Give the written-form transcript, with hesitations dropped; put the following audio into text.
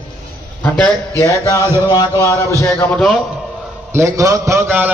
అంటే ఏకాదశ వాకవారాభిషేకముతో లింగోద్భవ కాలం.